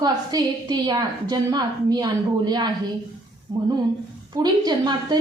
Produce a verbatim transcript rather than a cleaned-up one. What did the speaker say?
असते ते या जन्मात मी अनुभवले आहे. म्हणून पुढील जन्मात तरी.